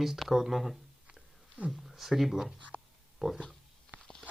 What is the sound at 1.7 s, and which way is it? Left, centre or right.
Speech, centre.